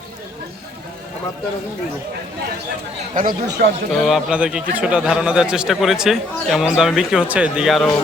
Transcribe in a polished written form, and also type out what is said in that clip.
তো আপনাদেরকে কিছুটা ধারণা দেওয়ার চেষ্টা করেছি কেমন দামে বিক্রি হচ্ছে। এদিকে আরো।